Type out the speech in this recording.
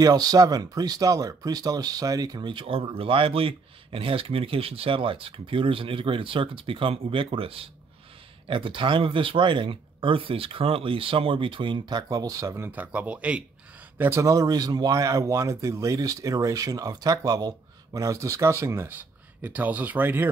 TL7, Prestellar. Prestellar society can reach orbit reliably and has communication satellites. Computers and integrated circuits become ubiquitous. At the time of this writing, Earth is currently somewhere between tech level 7 and tech level 8. That's another reason why I wanted the latest iteration of tech level when I was discussing this. It tells us right here.